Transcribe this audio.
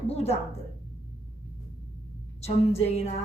무당들, 점쟁이나.